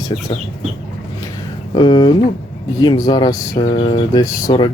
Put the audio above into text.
Місяця. Ну, їм зараз десь 40.